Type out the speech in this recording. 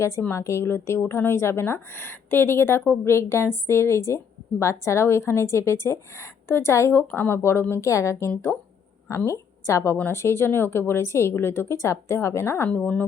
গেছে, মাকে এগুলোতে ওঠানোই যাবে না। তো এদিকে দেখো ব্রেক ড্যান্সের এই যে বাচ্চারাও এখানে চেপেছে। তো যাই হোক, আমার বড় মেয়েকে একা কিন্তু আমি চাপাবো না, সেই জন্যই ওকে বলেছি এইগুলো তোকে চাপতে হবে না, আমি অন্য।